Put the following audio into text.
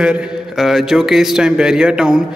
जो कि इस टाइम बहरिया टाउन।